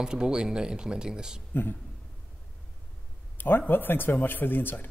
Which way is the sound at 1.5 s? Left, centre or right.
Left.